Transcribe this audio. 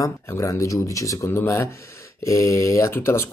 È un grande giudice secondo me, e a tutta la squadra.